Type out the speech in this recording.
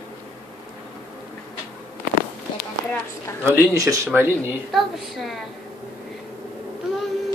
Ja prosto. No linii się trzymaj, linii. Dobrze. No.